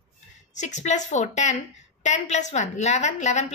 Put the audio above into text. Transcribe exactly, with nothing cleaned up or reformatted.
Six plus four ten, ten plus one eleven, eleven.